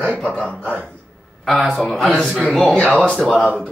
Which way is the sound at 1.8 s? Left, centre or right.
Centre.